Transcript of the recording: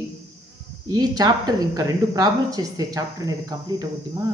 ఈ చాప్టర్ ఇంకా 2 ప్రాబ్లమ్స్ చేస్తే చాప్టర్ అనేది కంప్లీట్ అవుద్ది మా.